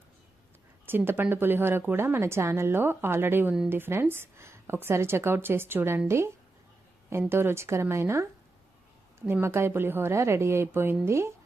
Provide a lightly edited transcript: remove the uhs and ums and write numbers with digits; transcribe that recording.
చింతపండు పులిహోర కూడా మన ఛానల్లో ఆల్రెడీ ఉంది ఫ్రెండ్స్, ఒకసారి చెక్అవుట్ చేసి చూడండి. ఎంతో రుచికరమైన నిమ్మకాయ పులిహోర రెడీ అయిపోయింది.